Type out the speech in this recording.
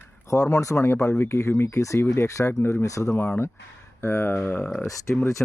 ഹോർമോൺസും അടങ്ങിയ പൾവിക്ക്, humic, CVD എക്സ്ട്രാക്റ്റിൻ്റെ ഒരു മിശ്രിതമാണ് സ്റ്റിംറിച്ച്.